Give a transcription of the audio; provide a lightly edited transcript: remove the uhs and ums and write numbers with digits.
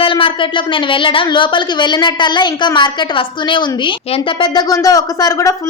Market లోకి నేను వెళ్ళడం, లోపలికి వెళ్ళినట్టల్లా ఇంకా మార్కెట్ వస్తూనే ఉంది. ఎంత పెద్దగా ఉందో ఒకసారి కూడా ఫుల్.